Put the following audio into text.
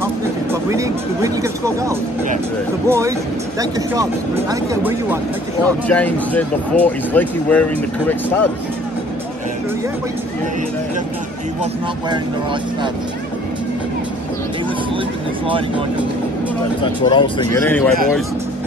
Confidence is by winning, to win you can score goals. Yeah. The boys, take your shots. I don't care where you are, take your shots. Like James said before, is Leaky wearing the correct studs? So, yeah, he was not wearing the right studs. He was slipping and sliding like a... That's what I was thinking. Anyway, boys,